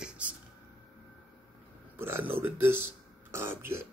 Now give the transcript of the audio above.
But I know that this object.